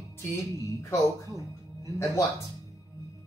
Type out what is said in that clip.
Tea, Coke, and what?